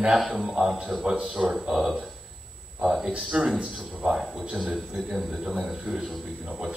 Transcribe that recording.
Map them onto what sort of experience to provide, which in the domain of tutors would be, what